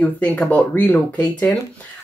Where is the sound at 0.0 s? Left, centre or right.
Centre.